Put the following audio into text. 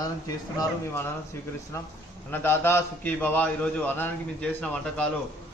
అన్నదానం చేస్తున్నారు, మేము అన్నదానం స్వీకరిస్తున్నాం. అన్నదాత సుఖీ భవ. ఈరోజు అన్నానికి మేము చేసిన వంటకాలు.